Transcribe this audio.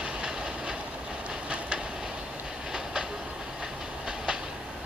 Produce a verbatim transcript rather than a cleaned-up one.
(no speech)